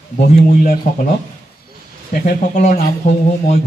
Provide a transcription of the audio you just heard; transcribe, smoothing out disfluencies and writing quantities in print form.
বহী মূল্যায়কসকলক। তেখেতসকলৰ নামসমূহো মই।